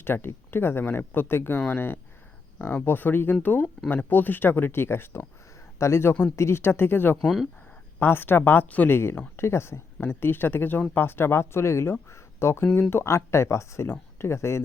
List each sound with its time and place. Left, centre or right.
0.0 s speech: left
9.0 s speech: left